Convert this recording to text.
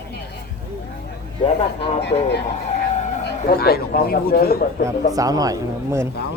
เดี๋ยวมาทาโต ขายหรอก บ่มีผู้ซื้อ ครับ สาวน้อย หมื่น